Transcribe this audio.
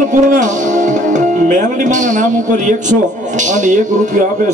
પૂર્ણ મેલડીમાના નામ ઉપર 101 રૂપિયો આપે.